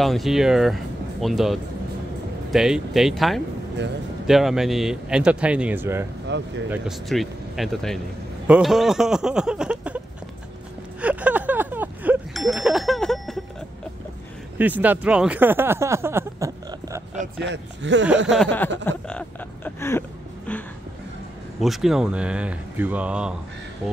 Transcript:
Down here on the daytime, there are many entertaining as well. Like a street entertaining. He's not drunk. Not yet. 멋있게 나오네, view가.